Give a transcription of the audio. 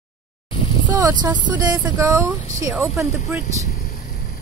So, just 2 days ago, she opened the bridge.